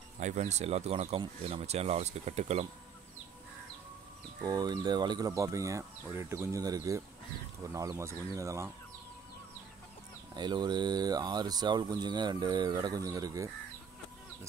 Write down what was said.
Hi friends, எல்லாத்துக்கும் வணக்கம். இது நம்ம சேனல் ஆர்எஸ்கே கட்டுக்களம். இப்போது இந்த வலைக்குள்ளே பார்ப்பீங்க, ஒரு 8 குஞ்சுங்க இருக்குது. ஒரு 4 மாதம் குஞ்சுங்க இதெல்லாம். அதில் ஒரு 6 சேவல் குஞ்சுங்க, 2 வெடை குஞ்சுங்க இருக்குது. இந்த